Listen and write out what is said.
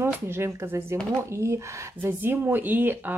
Снежинка за зиму и